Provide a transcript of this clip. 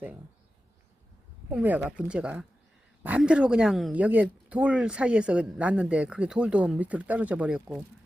홍매화가 분재가 마음대로 그냥 여기에 돌 사이에서 났는데 그게 돌도 밑으로 떨어져 버렸고.